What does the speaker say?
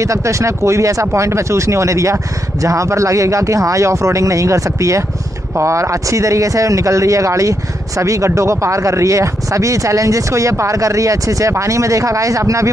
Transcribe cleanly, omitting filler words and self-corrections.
तक तो इसने कोई भी ऐसा पॉइंट महसूस नहीं होने दिया जहाँ पर लगेगा कि हाँ ये ऑफ रोडिंग नहीं कर सकती है। और अच्छी तरीके से निकल रही है गाड़ी, सभी गड्ढों को पार कर रही है, सभी चैलेंजेस को ये पार कर रही है अच्छे से। पानी में देखा गाइस अपना भी।